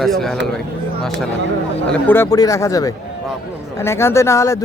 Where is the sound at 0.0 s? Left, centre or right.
Centre.